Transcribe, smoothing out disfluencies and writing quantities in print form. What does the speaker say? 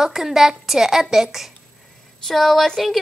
Welcome back to Epic. So I think